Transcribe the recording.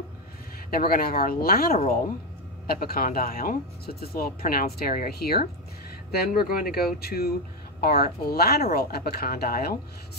Then we're going to have our lateral epicondyle. So it's this little pronounced area here. Then we're going to go to our lateral epicondyle.